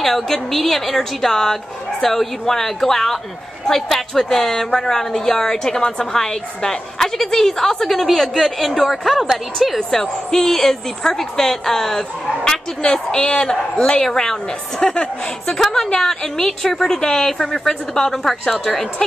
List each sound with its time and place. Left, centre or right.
0.0 s a woman's voice: centre
9.8 s a woman's voice: centre
14.8 s a woman's voice: left
15.5 s a woman's voice: centre